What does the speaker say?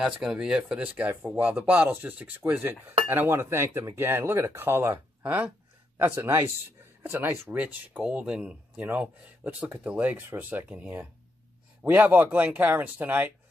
That's going to be it for this guy for a while. The bottle's just exquisite, and I want to thank them again. Look at the color, huh? That's a nice rich golden, you know. Let's look at the legs for a second here. We have our Glencairns tonight.